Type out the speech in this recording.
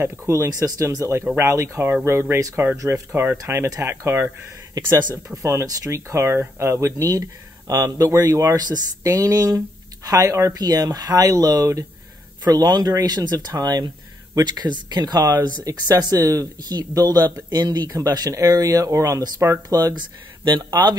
Type of cooling systems that like a rally car, road race car, drift car, time attack car, excessive performance street car would need. But where you are sustaining high RPM, high load for long durations of time, which can cause excessive heat buildup in the combustion area or on the spark plugs, then